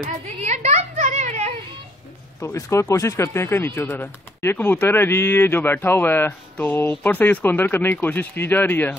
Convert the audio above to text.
तो इसको कोशिश करते हैं कि नीचे उधर है। ये कबूतर है जी, ये जो बैठा हुआ है, तो ऊपर से इसको अंदर करने की कोशिश की जा रही है।